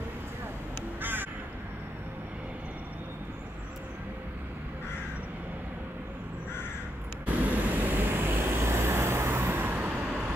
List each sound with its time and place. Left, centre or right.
1.0 s crow: right
7.4 s vehicle: right